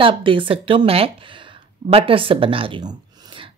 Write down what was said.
आप देख सकते हो मैं बटर से बना रही हूँ।